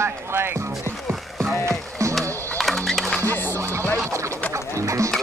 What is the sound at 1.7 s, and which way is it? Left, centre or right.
Music, right.